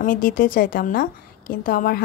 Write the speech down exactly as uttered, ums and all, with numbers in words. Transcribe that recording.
আমি দিতে চাইতাম না, কিন্তু আমার।